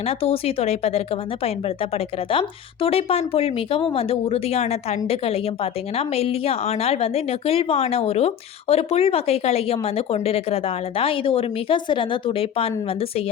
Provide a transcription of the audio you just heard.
தூசி துடைப்பதற்கு வந்து பயன்படுத்தப்படுகிறது. துடைப்பான் புல் மிகவும் வந்து உறுதியான தண்டுகளையும் பார்த்தீங்கன்னா மெல்லிய ஆனால் வந்து நெகிழ்வான ஒரு ஒரு புல் வகைகளையும் வந்து கொண்டிருக்கிறதால தான் இது ஒரு மிக சிறந்த துடைப்பான் வந்து செய்ய.